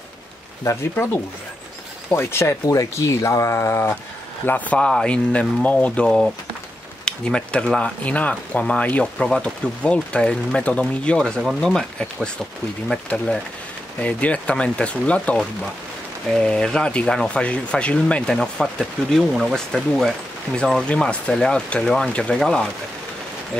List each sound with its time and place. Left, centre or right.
2.0 s speech: left
2.6 s speech: left
4.5 s speech: centre
14.0 s speech: centre